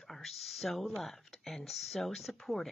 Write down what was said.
Are so loved and so supported.